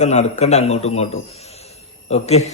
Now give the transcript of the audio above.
നടക്കണ്ട അങ്ങോട്ടും ഇങ്ങോട്ടും. ഓക്കെ.